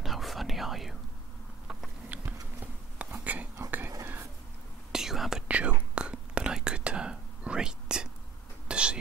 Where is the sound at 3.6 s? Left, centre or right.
Right.